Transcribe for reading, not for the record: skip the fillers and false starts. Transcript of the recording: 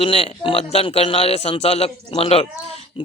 बाजूने मतदान करणारे संचालक मंडळ.